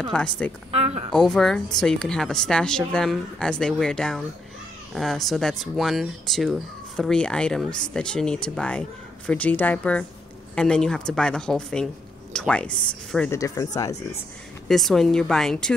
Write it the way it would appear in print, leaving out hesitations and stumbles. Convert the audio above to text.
Plastic over so you can have a stash of them as they wear down. So that's 1, 2, 3 items that you need to buy for gDiaper, and then you have to buy the whole thing twice for the different sizes. This one you're buying 2.